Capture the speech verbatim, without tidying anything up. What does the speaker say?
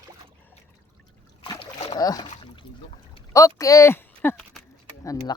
Ah. Okay. Ang laki.